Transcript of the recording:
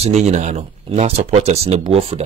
Ne nyinaa no na supporters no bu afu.